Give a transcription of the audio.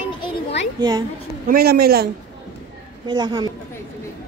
981? Yeah. Mamaya lang, mamaya lang. May lang, ha.